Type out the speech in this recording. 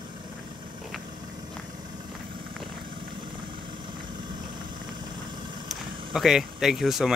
Okay, thank you so much.